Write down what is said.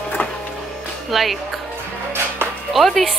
Like, all these